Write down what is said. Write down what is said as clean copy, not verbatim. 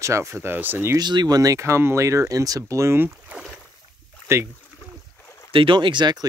Watch out for those. And usually when they come later into bloom, they don't exactly